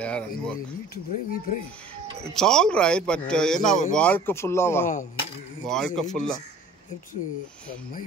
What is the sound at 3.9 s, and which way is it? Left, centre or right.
Chopping, centre.